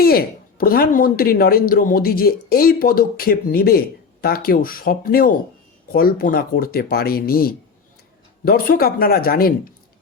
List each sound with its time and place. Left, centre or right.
0.0 s speech: left